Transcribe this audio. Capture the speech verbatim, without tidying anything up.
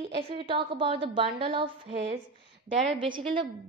If you talk about the bundle of His, that are basically the